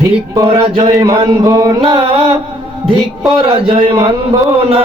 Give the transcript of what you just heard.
ধিক পরাজয় মানব না, ধিক পরাজয় মানব না।